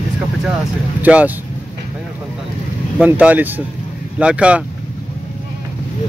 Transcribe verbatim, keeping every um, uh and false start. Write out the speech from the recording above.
इसका पचास है। पचास। पैंतालीस। लाखा।